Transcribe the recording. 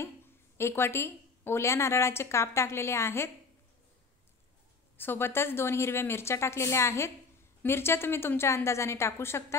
एक वाटी ओल्या नारळाचे काप टाकलेले आहेत. सोबतच 2 हिरव्या मिरच्या टाकलेल्या आहेत. मिरच्या तुम्ही तुमच्या अंदाजाने टाकू शकता.